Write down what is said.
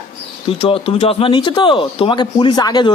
তুমি চশমা নিচ্ছ তো, তোমাকে পুলিশ আগে।